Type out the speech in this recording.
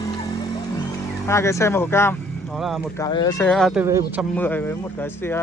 Hai cái xe màu cam, đó là một cái xe ATV 110 với một cái xe.